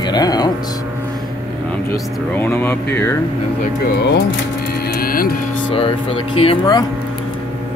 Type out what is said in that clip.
It out, and I'm just throwing them up here as I go. And sorry for the camera.